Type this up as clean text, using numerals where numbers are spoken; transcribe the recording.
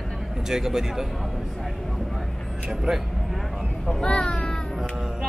Enjoy ka ba dito? Siyempre.